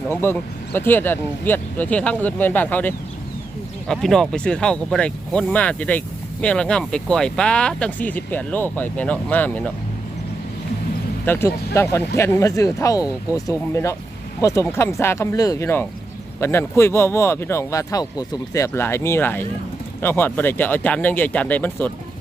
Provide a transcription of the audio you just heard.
ของเบิ่งประเทศอันเวียดประเทศทางอื่นแม่นบ้านเขาเด้ เอาพี่น้องไปซื้อเท่าก็บ่ได้คนมาจะได้แม่งละง่ำไปก้อยป้าตั้ง48โลข่อยแม่เนาะมาแม่เนาะ ตั้งชุกตั้งขอนแก่นมาซื้อเท่าโกสุมแม่เนาะบ่สมคำซาคำลือพี่น้อง วันนั้นคุยว่อๆพี่น้องว่าเท่าโกสุมแซ่บหลายมีหลาย เอาฮอดบ่ได้จะเอาจานอย่างเดียวจานใดมันสด